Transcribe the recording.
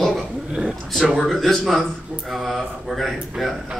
Logo. So this month, we're going to